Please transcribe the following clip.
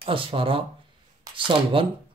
أصفر صلبا.